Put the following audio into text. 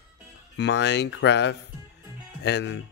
Minecraft and